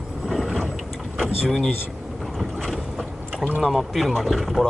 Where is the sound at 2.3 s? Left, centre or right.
Centre.